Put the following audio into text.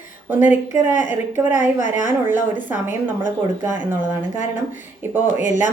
ഒന്ന് റിക്കവറായി വരാനുള്ള ഒരു സമയം നമ്മൾ കൊടുക്കുക എന്നുള്ളതാണ്. കാരണം ഇപ്പോൾ എല്ലാ